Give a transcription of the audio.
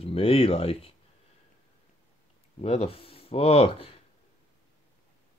Me, like, where the fuck?